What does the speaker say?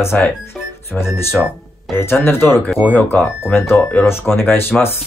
ださい。すいませんでした。チャンネル登録、高評価、コメントよろしくお願いします。